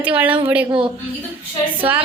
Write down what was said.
ಒಳ್ಳ ಬಿಡಿಗೂ. ಇದು ಶರ್ಟ್.